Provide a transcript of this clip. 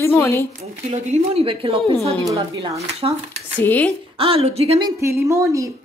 Limoni? Sì, un chilo di limoni perché l'ho pesati con la bilancia. Sì. Ah, logicamente i limoni.